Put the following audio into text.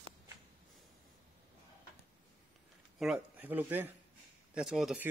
Alright, have a look there. That's all the fuel.